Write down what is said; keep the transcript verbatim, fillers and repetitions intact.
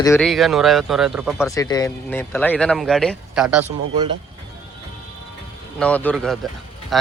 ಇದೀವ್ರಿ ಈಗ ನೂರ ಐವತ್ತು ನೂರ ಐವತ್ತು ರೂಪಾಯಿ ಪರ್ ಸೀಟ್ ನಿಂತಲ್ಲ. ಇದೆ ನಮ್ಮ ಗಾಡಿ ಟಾಟಾ ಸುಮೋ ಗೋಲ್ಡ್ ನವದುರ್ಗದ.